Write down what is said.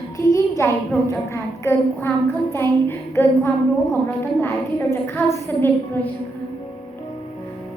ที่ยิ่งใหญ่พระองค์เจ้าค่ะเกินความเข้าใจ เกินความรู้ของเราทั้งหลายที่เราจะเข้าสนิทพระเจ้าค่ะ